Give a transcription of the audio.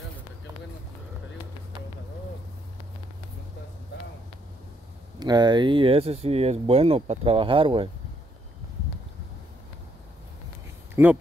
Ahí, ese sí es bueno para trabajar, güey. No.